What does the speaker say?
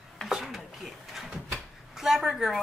I'm trying to get Clabber Girl.